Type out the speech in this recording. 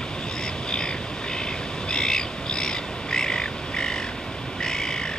(no speech)